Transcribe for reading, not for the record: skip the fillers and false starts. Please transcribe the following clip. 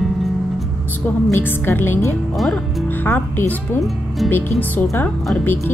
उसको हम मिक्स कर लेंगे और half teaspoon baking soda और बेकिंग